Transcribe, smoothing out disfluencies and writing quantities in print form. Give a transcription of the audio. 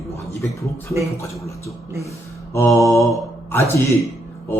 한 200%, 300%까지 올랐죠. 네. 아직